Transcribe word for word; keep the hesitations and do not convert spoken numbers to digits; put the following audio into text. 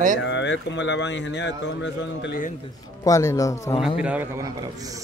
A ver cómo la van a ingeniar, estos hombres son inteligentes. ¿Cuáles los? Una aspiradora está buena para...